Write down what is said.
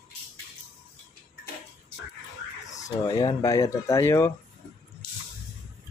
So ayan, bayad na tayo.